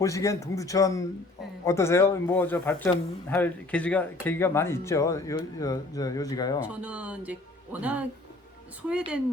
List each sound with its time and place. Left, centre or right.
0.0 s speech: centre
6.8 s speech: centre